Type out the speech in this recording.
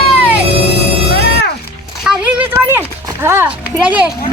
આ રીલ વેચવાની? હા, બિરાજે.